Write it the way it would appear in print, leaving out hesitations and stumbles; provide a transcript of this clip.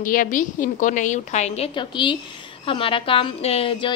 अभी इनको नहीं उठाएंगे क्योंकि हमारा काम जो।